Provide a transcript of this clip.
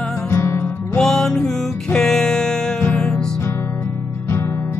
One who cares.